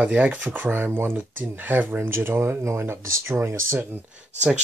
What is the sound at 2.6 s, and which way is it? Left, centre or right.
Speech, right.